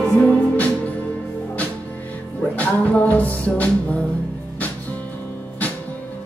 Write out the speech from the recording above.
Room where I lost so much.